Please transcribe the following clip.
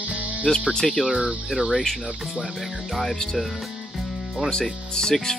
This particular iteration of the Flatbanger dives to, I want to say 6